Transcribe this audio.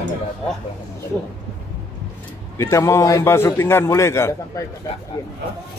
Kita mau basuh pinggan boleh kah?